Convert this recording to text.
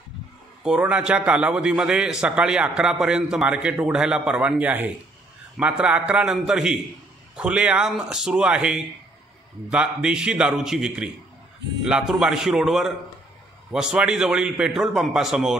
कोरोनाच्या कालावधीमध्ये सकाळी 11पर्यंत मार्केट उघडायला परवानगी आहे, मात्र 11 नंतरही खुलेआम सुरू आहे देशी दारूची विक्री. लातूर बार्शी रोडवर वसवाडीजवळील पेट्रोल पंपासमोर.